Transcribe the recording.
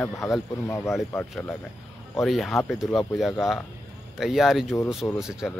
भागलपुर मारवाड़ी पाठशाला में और यहाँ पे दुर्गा पूजा का तैयारी जोरों शोरों से चल।